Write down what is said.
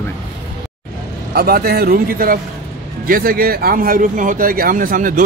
में। अब आते हैं रूम की तरफ। जैसे कि आम हाई रूफ में होता है कि आमने सामने दो।